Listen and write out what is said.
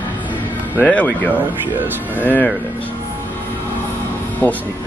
There we go. There she is. There it is. Little sneak.